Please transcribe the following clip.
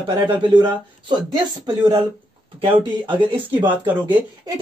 Parietal pleura. So this pleural cavity, अगर इसकी बात करोगे, it